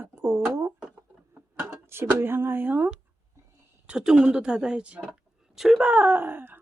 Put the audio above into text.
닫고 집을 향하여 저쪽 문도 닫아야지. 출발!